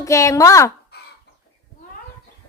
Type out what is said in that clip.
แกงบ่?